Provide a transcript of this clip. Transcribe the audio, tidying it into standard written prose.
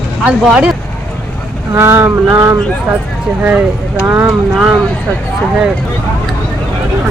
అది body. Ram నామ్ such high, Ram నామ్ such high.